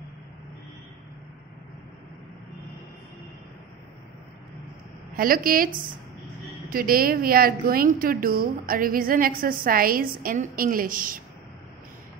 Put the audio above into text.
Hello kids, today we are going to do a revision exercise in English.